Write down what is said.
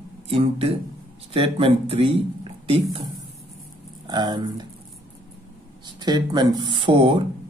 Int statement 3 tick and statement 4.